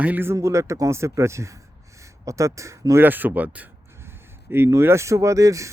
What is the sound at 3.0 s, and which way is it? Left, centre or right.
Speech, right.